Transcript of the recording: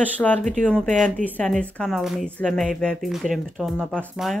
Arkadaşlar, videomu beğendiyseniz kanalımı izlemeyi ve bildirim butonuna basmayı.